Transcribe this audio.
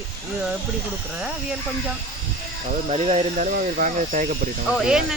எப்படி கொடுக்குற அவியல் கொஞ்சம் அதாவது மலிவாக இருந்தாலும் அவர் வாங்க தயக்கப்படுறோம். ஓ, ஏன்.